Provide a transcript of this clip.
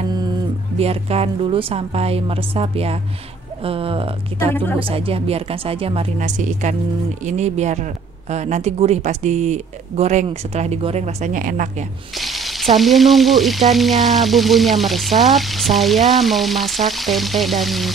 Biarkan dulu sampai meresap ya. Kita tunggu saja, biarkan saja marinasi ikan ini biar nanti gurih pas digoreng. Setelah digoreng rasanya enak ya. Sambil nunggu ikannya bumbunya meresap, saya mau masak tempe dan